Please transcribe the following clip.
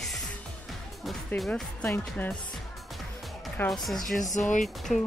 Gostei bastante dessa. Calças 18.